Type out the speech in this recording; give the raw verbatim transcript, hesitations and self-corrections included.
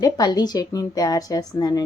పల్లీ చట్నీని తయారు చేస్తున్నాను.